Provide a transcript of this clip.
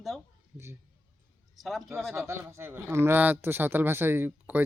দাও। জি। সালাম কিভাবে দাও? আমরা তো সাঁওতাল ভাষায় কই।